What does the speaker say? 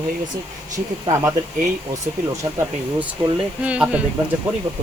হয়ে গেছে, সেক্ষেত্রে আমাদের এই ওসিপি লোশনটা আপনি ইউজ করলে আপনি দেখবেন যে পরিবর্তন।